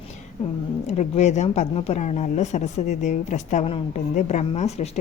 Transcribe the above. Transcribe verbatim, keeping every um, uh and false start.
ఋగ్వేదం, పద్మపురాణాల్లో సరస్వతీదేవి ప్రస్తావన ఉంటుంది. బ్రహ్మ సృష్టి.